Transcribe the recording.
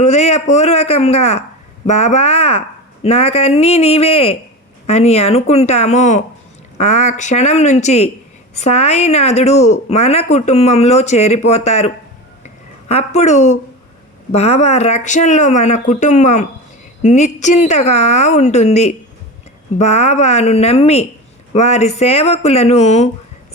హృదయపూర్వకంగా బాబా నాకన్నీ నీవే అని అనుకుంటామో ఆ క్షణం నుంచి సాయినాథుడు మన కుటుంబంలో చేరిపోతారు. అప్పుడు బాబా రక్షణలో మన కుటుంబం నిశ్చింతగా ఉంటుంది. బాబాను నమ్మి వారి సేవకులను.